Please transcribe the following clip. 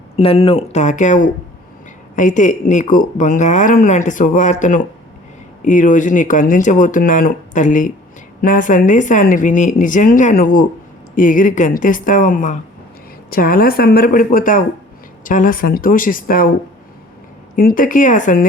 నన్ను తాకావు. అయితే నీకు బంగారం లాంటి శుభవార్తను ఈరోజు నీకు అందించబోతున్నాను తల్లి. నా సందేశాన్ని విని నిజంగా నువ్వు ఎగిరి గంతేస్తావమ్మా. చాలా సంబరపడిపోతావు, చాలా సంతోషిస్తావు. ఇంతకీ ఆ సందేశం.